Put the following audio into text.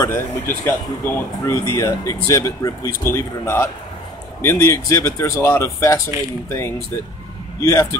And we just got through going through the exhibit, Ripley's Believe It or Not. And in the exhibit, there's a lot of fascinating things that you have to